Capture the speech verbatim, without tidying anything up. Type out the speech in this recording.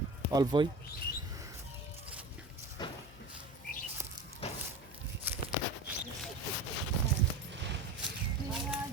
অল্পই।